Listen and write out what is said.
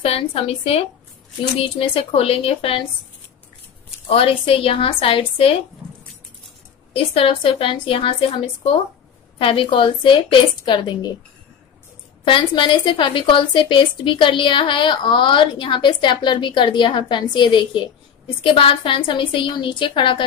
Friends हम इसे यूं बीच में से खोलेंगे फ्रेंड्स और इसे यहाँ साइड से इस तरफ से फ्रेंड्स यहाँ से हम इसको फेविकॉल से पेस्ट कर देंगे। फ्रेंड्स मैंने इसे फेविकॉल से पेस्ट भी कर लिया है और यहाँ पे स्टेपलर भी कर दिया है फ्रेंड्स, ये देखिए। इसके बाद फ्रेंड्स हम इसे यूं नीचे खड़ा कर।